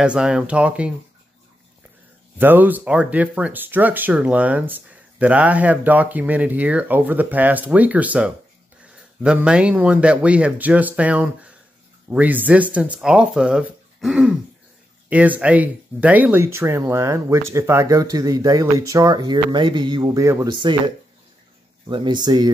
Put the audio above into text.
As I am talking, those are different structure lines that I have documented here over the past week or so. The main one that we have just found resistance off of is a daily trend line, which if I go to the daily chart here, maybe you will be able to see it. Let me see here.